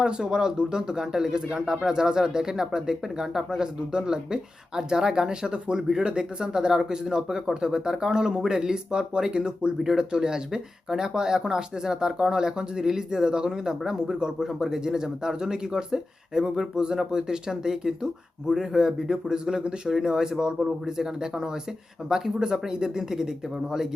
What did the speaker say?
আমার কাছে ওভারঅল দুর্দান্ত গানটা লেগেছে। গানটা আপনারা যারা যারা দেখেন আপনারা দেখবেন, গানটা আপনার কাছে দুর্দান্ত লাগবে। আর যারা গানের সাথে ফুল ভিডিওটা দেখতে চান তাদের আরও কিছুদিন অপেক্ষা করতে হবে। তার কারণ হলো মুভিটা রিলিজ পাওয়ার পরে কিন্তু ফুল ভিডিওটা চলে আসবে, কারণ এখন আসতেছে না। তার কারণ হলো এখন যদি রিলিজ দিয়ে দেয় তখন কিন্তু আপনারা মুভির গল্প সম্পর্কে জেনে যাবেন। তার জন্য কী করছে, এই মুভির প্রযোজনা প্রতিষ্ঠান থেকে কিন্তু ভিডিও ফুটেজগুলো কিন্তু সরিয়ে নেওয়া হয়েছে বা অল্প অল্প ফুটেজ এখানে দেখানো হয়েছে। বাকি ফুটেজ আপনারা ঈদের দিন থেকে দেখতে পারবেন হলে গিয়ে।